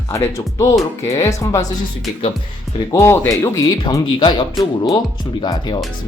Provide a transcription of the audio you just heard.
아래쪽도 이렇게 선반 쓰실 수 있게끔, 그리고 네, 여기 변기가 옆쪽으로 준비가 되어 있습니다.